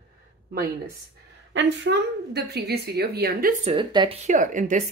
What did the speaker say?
Minus. And from the previous video, we understood that here in this